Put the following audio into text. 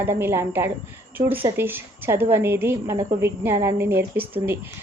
ఇలా అంటాడు, చూడు సతీష్, చదువు అనేది మనకు విజ్ఞానాన్ని నేర్పిస్తుంది.